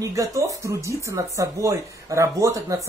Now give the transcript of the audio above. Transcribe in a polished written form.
Не готов трудиться над собой, работать над